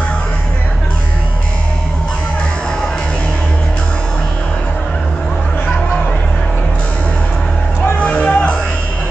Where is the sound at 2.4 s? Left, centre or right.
Centre.